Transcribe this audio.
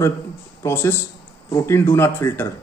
Process protein do not filter.